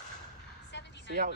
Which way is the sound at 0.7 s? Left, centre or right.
Left.